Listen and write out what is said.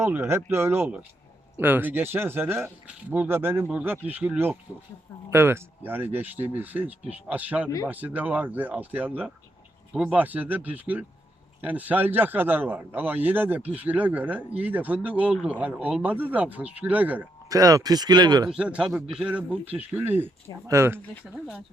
Oluyor. Hep de öyle olur. Evet. Şimdi geçen sene burada benim burada püskül yoktu. Evet. Yani geçtiğimiz hiç aşağıda bahçede vardı altı yanda. Bu bahçede püskül yani sayılacak kadar vardı. Ama yine de püsküle göre iyi de fındık oldu. Hani olmadı da püsküle göre. Püsküle göre. Bu sene tabii bu sene bu püskül iyi. Evet. Önümüzdeki sene daha çok.